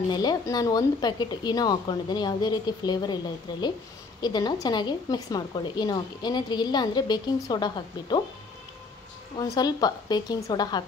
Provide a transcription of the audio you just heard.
ಆದಮೇಲೆ ನಾನು ಒಂದು ಪ್ಯಾಕೆಟ್ ಇನೋ ಹಾಕ್ಕೊಂಡಿದ್ದೇನೆ. ಯಾವುದೇ ರೀತಿ ಫ್ಲೇವರ್ ಇಲ್ಲ ಇದರಲ್ಲಿ. ಇದನ್ನು ಚೆನ್ನಾಗಿ ಮಿಕ್ಸ್ ಮಾಡ್ಕೊಳ್ಳಿ ಇನೋ ಹಾಕಿ. ಏನಾದರೂ ಇಲ್ಲ ಅಂದರೆ ಬೇಕಿಂಗ್ ಸೋಡಾ ಹಾಕಿಬಿಟ್ಟು ಒಂದು ಸ್ವಲ್ಪ ಬೇಕಿಂಗ್ ಸೋಡಾ.